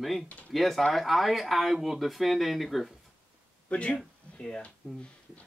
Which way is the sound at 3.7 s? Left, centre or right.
Left.